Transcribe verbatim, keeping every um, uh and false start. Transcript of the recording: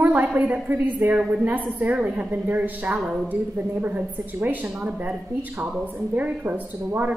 More likely that privies there would necessarily have been very shallow due to the neighborhood situation on a bed of beach cobbles and very close to the water.